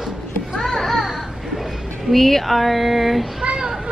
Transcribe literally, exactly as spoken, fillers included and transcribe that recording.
We are